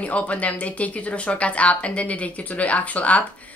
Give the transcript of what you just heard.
You open them, they take you to the Shortcuts app, and then they take you to the actual app.